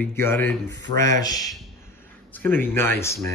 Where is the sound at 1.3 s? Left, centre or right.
Centre.